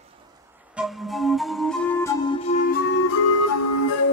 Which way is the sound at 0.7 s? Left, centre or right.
Centre.